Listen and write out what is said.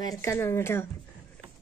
വരക്കാൻ തുടങ്ങട്ടോ.